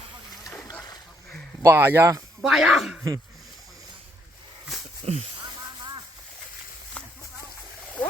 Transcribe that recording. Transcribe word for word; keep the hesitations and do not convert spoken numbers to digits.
บ่ายา บายอ่ะ